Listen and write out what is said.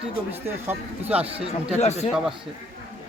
Office থেকে সব কিছু আসছে, মিটার টিটার সব আসছে।